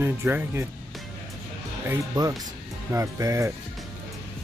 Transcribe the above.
And Dragon, $8, not bad.